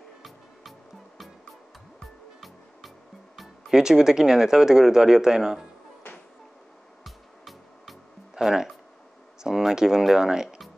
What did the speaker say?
YouTube 的にはね、食べてくれるとありがたいな。食べない。そんな気分ではない。